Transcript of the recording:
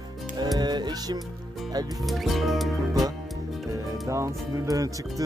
Eşim Elif burada dağın sınırlarına çıktı.